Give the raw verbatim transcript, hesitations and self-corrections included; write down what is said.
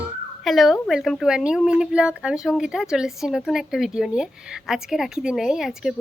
Hello, welcome to our new mini vlog. আমি সঙ্গীতা, চলে এসেছি নতুন একটা ভিডিও নিয়ে। আজকে রাখি দিনেই আজকে।